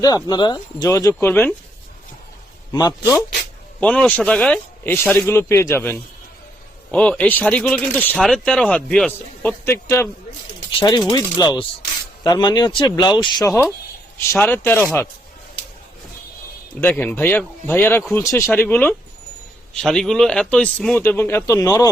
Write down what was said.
আপনারা যোগাযোগ করবেন, মাত্র 1500 টাকায় এই শাড়িগুলো পেয়ে যাবেন। ও, এই শাড়িগুলো কিন্তু 13.5 হাত ভিউয়ার্স, প্রত্যেকটা শাড়ি উইথ ব্লাউজ, তার মানে হচ্ছে ব্লাউজ সহ 13.5 হাত। দেখেন ভাইয়ারা খুলছে শাড়িগুলো, শাড়িগুলো এত স্মুথ এবং এত নরম।